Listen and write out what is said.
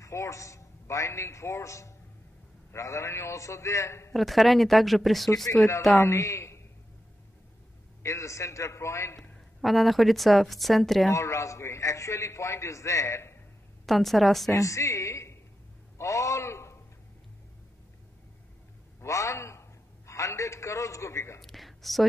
Радхарани также присутствует там. Она находится в центре танца расы.